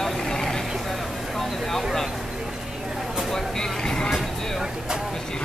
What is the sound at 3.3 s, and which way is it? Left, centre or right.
Vehicle, centre.